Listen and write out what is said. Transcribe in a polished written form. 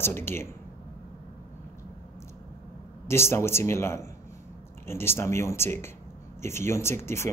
Of the game. Dis na wetin mi lan, ɛn dis na mi yon tek. If yu yon tek difrɛn.